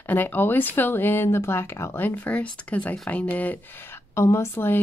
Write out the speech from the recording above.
And I always fill in the black outline first because I find it almost like